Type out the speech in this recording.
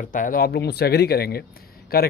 करता है, तो आप लोग मुझसे एग्री करेंगे।